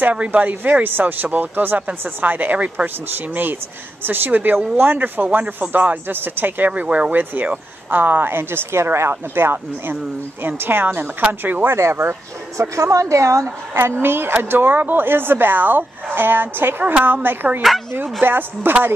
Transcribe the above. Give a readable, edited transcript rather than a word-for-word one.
Everybody, very sociable, goes up and says hi to every person she meets. So she would be a wonderful, wonderful dog just to take everywhere with you and just get her out and about in town, in the country, whatever. So come on down and meet adorable Isabelle and take her home, make her your new best buddy.